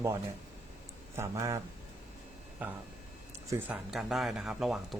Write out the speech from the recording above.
บอร์ดเนี่ย สามารถ สื่อสารกันได้นะครับ ระหว่างตัว